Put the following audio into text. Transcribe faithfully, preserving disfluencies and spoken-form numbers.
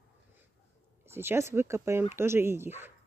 Сейчас выкопаем тоже и их.